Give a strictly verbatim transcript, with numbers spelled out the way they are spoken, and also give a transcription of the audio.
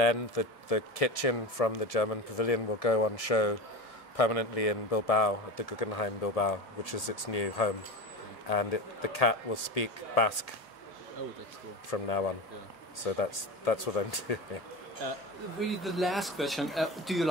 Then the, the kitchen from the German pavilion will go on show permanently in Bilbao, at the Guggenheim Bilbao, which is its new home. And it, the cat will speak Basque Oh, that's cool. from now on. Yeah. So that's, that's what I'm doing. Uh, really, the last question. Uh, do you